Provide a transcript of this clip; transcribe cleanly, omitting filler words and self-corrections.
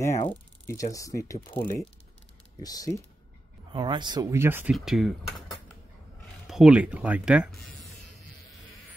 Now you just need to pull it, you see. Alright, so we just need to pull it like that.